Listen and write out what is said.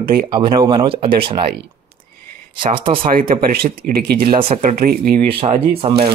അഭിനവ് മനോജ് അധ്യക്ഷനായി. ശാസ്ത്ര സാഹിത്യ പരിഷത്ത് ഇടുക്കി ജില്ലാ secretary V V Shaji സമ്മേളനം.